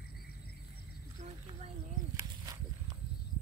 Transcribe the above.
Como que vai nele.